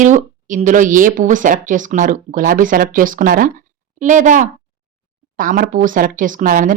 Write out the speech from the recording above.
మీరు ఇందులో ఏ పువ్వు సెలెక్ట్ చేసుకున్నారు? గులాబీ సెలెక్ట్ చేసుకున్నారా లేదా తామర పువ్వు సెలెక్ట్ చేసుకున్నారా అనేది.